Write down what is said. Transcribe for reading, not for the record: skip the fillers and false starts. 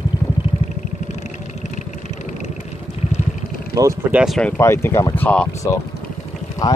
Most pedestrians probably think I'm a cop, so I